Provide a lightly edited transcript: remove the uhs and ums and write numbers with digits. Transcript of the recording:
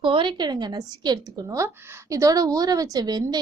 கோரைக்கிழங்கை நசுக்கி எடுத்துக்கணும். இதோட ஊற வச்ச வெந்தயம்.